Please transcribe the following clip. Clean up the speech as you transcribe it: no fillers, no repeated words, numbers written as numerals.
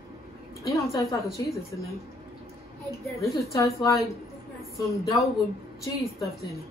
It don't taste like a Cheez-It to me. It does. It just tastes like some dough with cheese stuffed in it.